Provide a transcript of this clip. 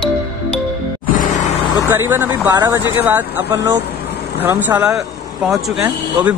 तो करीबन अभी 12 बजे के बाद अपन लोग धर्मशाला पहुंच चुके हैं। तो अभी।